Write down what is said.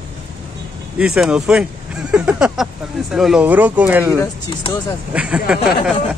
Y se nos fue. Lo logró con el... Chistosas.